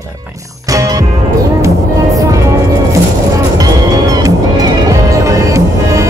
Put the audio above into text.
That by now.